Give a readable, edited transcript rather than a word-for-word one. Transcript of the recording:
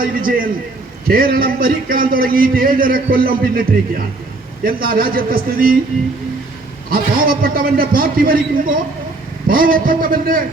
വിജയൻ കേരളം ഭരിക്കാൻ തുടങ്ങിയിട്ട് 7.5 കൊല്ലം പിന്നിട്ടിരിക്കുകയാണ്. എന്താ രാജ്യത്തെ സ്ഥിതി? ആ പാവപ്പെട്ടവന്റെ പാർട്ടി ഭരിക്കുമ്പോ പാവപ്പെട്ടവന്റെ